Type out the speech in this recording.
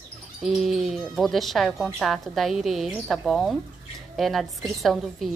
E vou deixar o contato da Irene, tá bom? É na descrição do vídeo.